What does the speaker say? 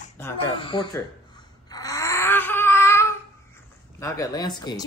Now I got portrait. Now I got landscape.